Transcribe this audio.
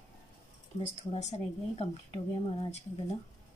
बस थोड़ा सा रह गया, ये कंप्लीट हो गया हमारा आज का गला।